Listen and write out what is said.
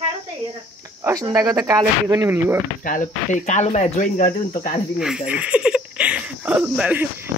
असन्दाको त कालो टिको नि हुने भयो। कालो, त्यही कालोमा जोइन गरिदिउ नि त, कालो टिको हुन्छ। असन्दाले।